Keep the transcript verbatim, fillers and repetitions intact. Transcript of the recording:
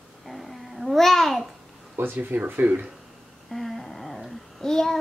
Uh, red. What's your favorite food? Uh, yellow.